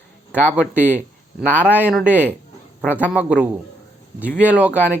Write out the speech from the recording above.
కాబట్టి నారాయణుడే ప్రథమ గురువు. దివ్యలోకానికి.